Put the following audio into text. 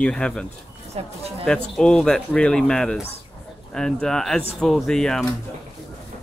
You haven't. That's all that really matters. And as for the